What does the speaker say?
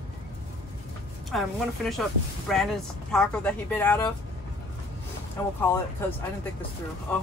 I'm gonna finish up Brandon's taco that he bit out of, and we'll call it because I didn't think this through. Oh.